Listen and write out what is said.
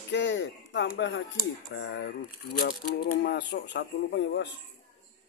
Oke, tambah lagi, baru dua peluru masuk satu lubang ya bos.